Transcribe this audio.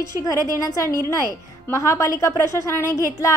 घरे देण्याचा निर्णय महापालिका प्रशासनाने घेतला.